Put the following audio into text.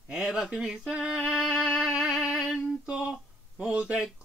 E perché mi sento,